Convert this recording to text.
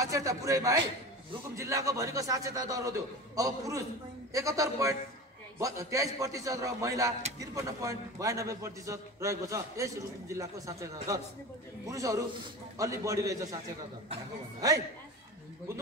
साक्षरता पुरैमा है, रुकुम जिल्लाको भरिको साक्षरता दर हो त्यो। अब पुरुष 71.23% र महिला 53.92% रहेको छ यस रुकुम जिल्लाको साक्षरता दर। पुरुषहरू अलि बढी रहेछ साक्षरता दर है।